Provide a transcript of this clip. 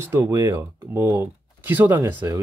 Of예요. 뭐 기소당했어요.